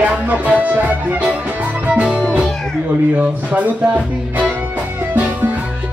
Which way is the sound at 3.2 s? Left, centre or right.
Right.